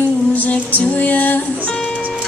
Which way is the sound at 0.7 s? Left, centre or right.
Left.